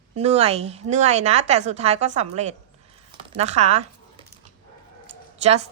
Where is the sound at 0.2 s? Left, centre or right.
Centre.